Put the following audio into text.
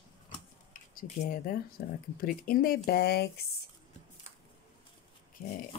together so I can put it in their bags. Okay.